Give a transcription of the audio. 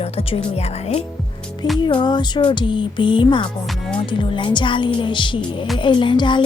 တော့သွားကျွေးလို့ရပါတယ်ပြီးတော့ဆိုတော့ဒီဘေးမှာပေါ့နော်ဒီလိုလမ်းကြားလေးလည်းရှိတယ်အဲ့လမ်းကြား။